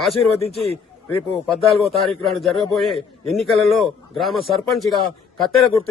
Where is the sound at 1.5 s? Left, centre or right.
Centre.